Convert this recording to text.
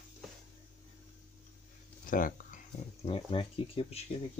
Так, мягкие кепочки такие.